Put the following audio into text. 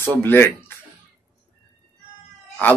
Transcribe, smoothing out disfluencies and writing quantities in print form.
Blade.